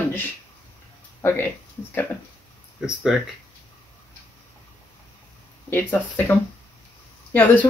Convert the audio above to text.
Okay, it's coming. It's thick. It's a thickum. Yeah, this.